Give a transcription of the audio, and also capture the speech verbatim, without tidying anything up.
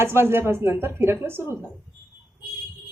पाच वाजल्यापासून नंतर फिरकणं सुरू झालं.